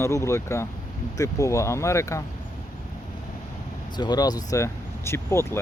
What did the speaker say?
Рубрика "Типова Америка". Цього разу це Chipotle.